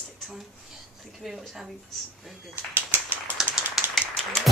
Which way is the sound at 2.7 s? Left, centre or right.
Right.